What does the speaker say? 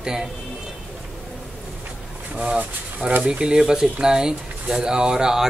हैं। और अभी के लिए बस इतना ही। और।